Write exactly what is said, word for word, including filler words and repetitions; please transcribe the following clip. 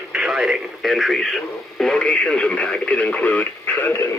Siding entries. Locations impacted include Trenton,